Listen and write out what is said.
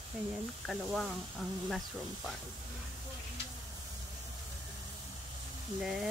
Ganyan kalawang ang mushroom farm. And then,